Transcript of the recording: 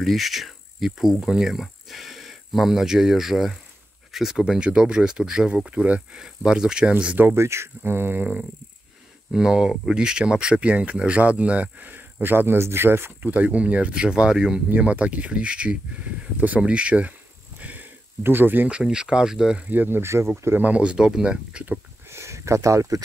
Liść i pół go nie ma. Mam nadzieję, że wszystko będzie dobrze. Jest to drzewo, które bardzo chciałem zdobyć. No, liście ma przepiękne. Żadne z drzew tutaj u mnie w drzewarium nie ma takich liści. To są liście dużo większe niż każde jedno drzewo, które mam ozdobne, czy to katalpy,